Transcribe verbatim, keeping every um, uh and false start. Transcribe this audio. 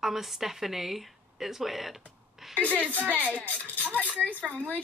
I'm a Stephanie. It's weird. Today. I like Grace from.